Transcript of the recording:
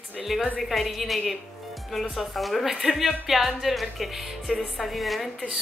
Delle cose carine che non lo so, stavo per mettermi a piangere perché siete stati veramente